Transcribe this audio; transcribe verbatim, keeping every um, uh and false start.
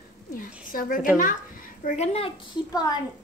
Yeah. So we're gonna we're gonna keep on.